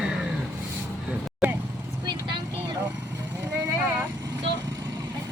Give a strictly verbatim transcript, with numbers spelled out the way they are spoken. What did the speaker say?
Squint ang kilo. So,